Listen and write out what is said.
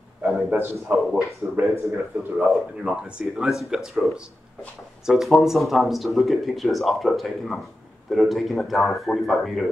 I mean, that's just how it works. The reds are going to filter out and you're not going to see it unless you've got strobes. So it's fun sometimes to look at pictures after I've taken them that are taken it down at 45 meters.